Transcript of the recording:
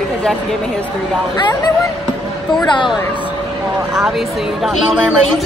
Because Jackson gave me his $3. I only won $4. Well, obviously you don't know very much.